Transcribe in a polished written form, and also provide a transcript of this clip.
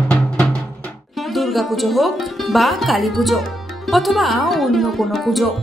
দুর্গাপুজো হোক বা কালী পুজো অথবা অন্য কোনো পুজো।